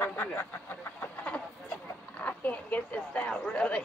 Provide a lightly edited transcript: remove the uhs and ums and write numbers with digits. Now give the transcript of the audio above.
I can't get this out, really.